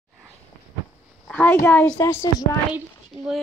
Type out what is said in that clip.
Hi guys, this is Ryan.